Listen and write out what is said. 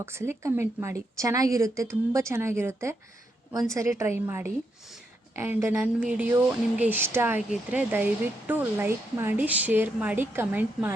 ಬಾಕ್ಸಲ್ಲಿ ಕಮೆಂಟ್ ಮಾಡಿ. ಚೆನ್ನಾಗಿರುತ್ತೆ, ತುಂಬ ಚೆನ್ನಾಗಿರುತ್ತೆ, ಒಂದು ಸರಿ ಟ್ರೈ ಮಾಡಿ. ಆ್ಯಂಡ್ ನನ್ನ ವಿಡಿಯೋ ನಿಮಗೆ ಇಷ್ಟ ಆಗಿದ್ದರೆ ದಯವಿಟ್ಟು ಲೈಕ್ ಮಾಡಿ, ಶೇರ್ ಮಾಡಿ, ಕಮೆಂಟ್ ಮಾಡಿ.